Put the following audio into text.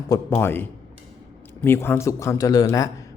ปลดปล่อย มีความสุขความเจริญและ